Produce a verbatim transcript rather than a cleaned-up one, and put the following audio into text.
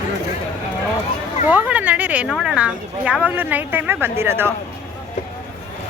ಹೋಗೋಣ ನಡೀರಿ, ನೋಡೋಣ. ಯಾವಾಗಲೂ ನೈಟ್ ಟೈಮೇ ಬಂದಿರೋದು.